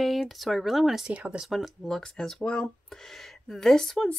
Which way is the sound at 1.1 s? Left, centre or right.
Right.